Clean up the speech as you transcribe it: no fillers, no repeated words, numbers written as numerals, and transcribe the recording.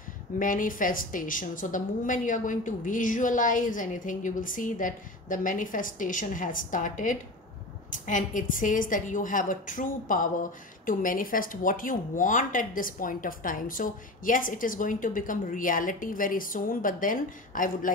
Manifestation. So the moment you are going to visualize anything, you will see that the manifestation has started. And it says that you have a true power to manifest what you want at this point of time. So yes, it is going to become reality very soon. But then I would like